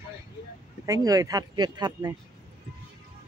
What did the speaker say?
Thấy người thật, việc thật này.